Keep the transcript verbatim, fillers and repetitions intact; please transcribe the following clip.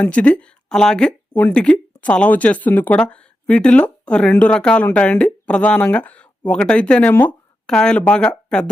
మంచిది, అలాగే ఒంటికి చలవ చేస్తుంది కూడా. వీటిల్లో రెండు రకాలు ఉంటాయండి ప్రధానంగా. ఒకటైతేనేమో కాయలు బాగా పెద్ద.